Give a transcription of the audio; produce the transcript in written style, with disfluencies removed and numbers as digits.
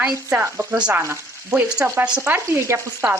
Баклажана. Бо якщо першу партію я поставлю.